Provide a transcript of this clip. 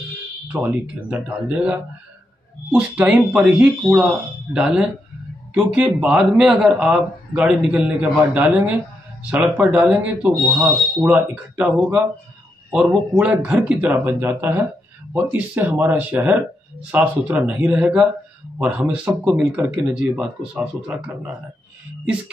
Trolley के अंदर डाल देगा। उस टाइम पर ही कूड़ा डालें, क्योंकि बाद में अगर आप गाड़ी निकलने के बाद डालेंगे, सड़क पर डालेंगे तो वहाँ कूड़ा इकट्ठा होगा और वो कूड़ा घर की तरह बन जाता है और इससे हमारा शहर साफ़ सुथरा नहीं रहेगा और हमें सबको मिलकर के नजीबाबाद को साफ़ सुथरा करना है। इस।